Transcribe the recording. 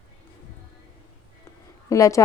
ఇలా.